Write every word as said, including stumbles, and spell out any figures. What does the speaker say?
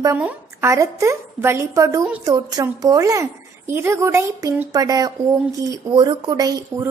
இன்பமும் அறத்து வழிபடூம் தோற்றம் போல இருகுடை பின்பட ஓங்கி ஒருகுடை.